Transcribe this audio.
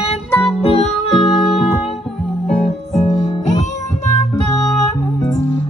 In the words.